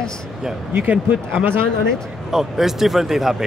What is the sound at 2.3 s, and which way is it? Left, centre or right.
Speech, centre.